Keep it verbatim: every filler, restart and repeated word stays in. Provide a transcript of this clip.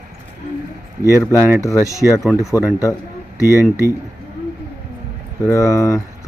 Air Planet Russia twenty four అంట, TNT.